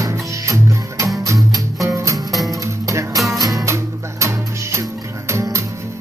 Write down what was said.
The sugar plant. Down the river by the sugar plant.